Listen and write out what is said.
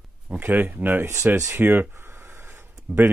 Okay, now it says here, bearing